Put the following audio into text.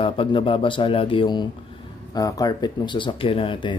Pag nababasa lagi yung carpet ng sasakyan natin.